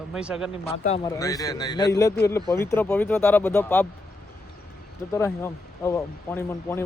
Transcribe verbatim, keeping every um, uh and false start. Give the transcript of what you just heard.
મહીસાગરની માતા અમારે નહીં રે, નહીં. નહીં લે તું એટલે પવિત્ર પવિત્ર, તારા બધા પાપ જતો રહે. આમ હવે પાણી મન પાણી.